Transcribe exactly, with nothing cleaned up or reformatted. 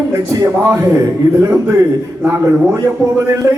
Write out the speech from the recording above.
நிச்சயமாக இதிலிருந்து நாங்கள் ஓயப் போவதில்லை.